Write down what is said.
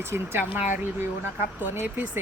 ชินจะมารีวิวนะครับ ตัวนี้พิเศ